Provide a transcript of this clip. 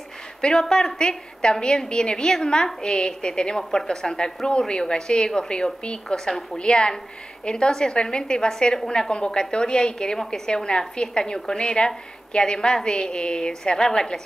Pero aparte también viene Viedma, tenemos Puerto Santa Cruz, Río Gallegos, Río Pico, San Julián. Entonces realmente va a ser una convocatoria y queremos que sea una fiesta ñuconera que además de cerrar la clasificación.